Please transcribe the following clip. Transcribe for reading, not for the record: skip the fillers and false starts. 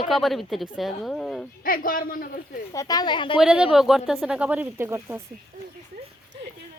কবরের ভিতরে ঢুকছে গো। পড়ে যাবো, গর্ত আছে না, কবরের ভিতরে গর্ত আছে।